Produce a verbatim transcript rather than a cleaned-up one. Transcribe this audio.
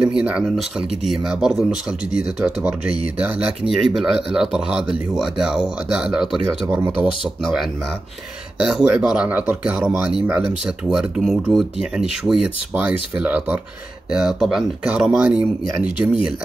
هنا عن النسخة القديمة، برضو النسخة الجديدة تعتبر جيدة، لكن يعيب العطر هذا اللي هو أداؤه. أداء العطر يعتبر متوسط نوعا ما. هو عبارة عن عطر كهرماني مع لمسة ورد، وموجود يعني شوية spice في العطر. طبعا كهرماني يعني جميل.